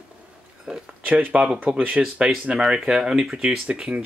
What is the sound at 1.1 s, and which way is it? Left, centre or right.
Speech, right.